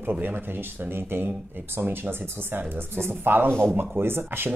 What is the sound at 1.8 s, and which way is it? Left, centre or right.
Speech, right.